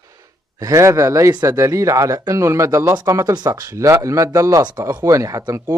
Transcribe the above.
هذا ليس دليل على أنه المادة اللاصقة ما تلصقش، لا، المادة اللاصقة أخواني حتى نقول.